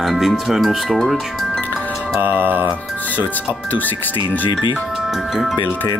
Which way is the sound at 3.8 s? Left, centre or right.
Left.